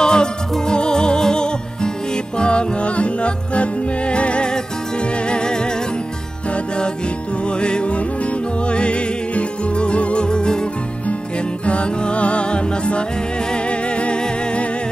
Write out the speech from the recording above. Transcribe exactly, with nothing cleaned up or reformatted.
Ko ipangagnakad meten kadagitoy ununoy ko ken ka nga nasae.